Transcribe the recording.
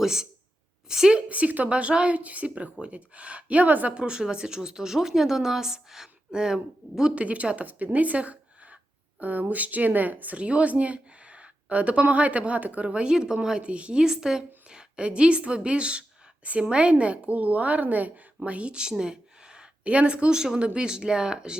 Ось всі, хто бажають, всі приходять. Я вас запрошую 26 жовтня до нас. Будьте, дівчата, в спідницях, мужчини серйозні. Допомагайте багато короваї, допомагайте їх їсти. Дійство більш сімейне, кулуарне, магічне. Я не скажу, що воно більш для жінок.